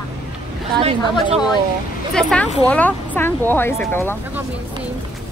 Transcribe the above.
但係甜品冇喎。即係生果咯，生果可以食到咯。有個麵線。